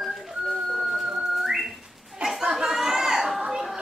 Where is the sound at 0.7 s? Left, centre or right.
Centre.